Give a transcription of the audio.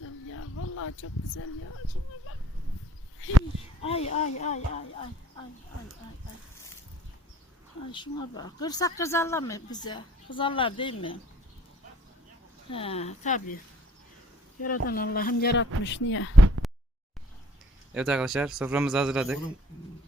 Ya vallahi çok güzel ya. Şuna bak. Hey, ay ay ay ay ay ay ay ay ay. Ay şuna bak. Kırsak kızarlar mı bize? Kızarlar değil mi? He tabii. Yaratan Allah'ım yaratmış niye? Evet arkadaşlar, soframızı hazırladık.